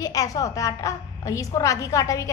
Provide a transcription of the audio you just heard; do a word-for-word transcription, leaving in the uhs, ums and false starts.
ये ऐसा होता है आटा, इसको रागी का आटा भी।